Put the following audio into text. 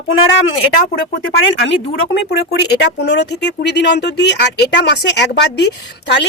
আপনারা এটাও প্রয়োগ করতে পারেন। আমি দু রকমই প্রয়োগ করি, এটা 15 থেকে 20 দিন অন্তর দিই, আর এটা মাসে একবার দিই। তাহলে।